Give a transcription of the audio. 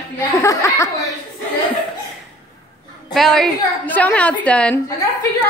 Yeah, backwards. Valerie, show them how it's done. I gotta figure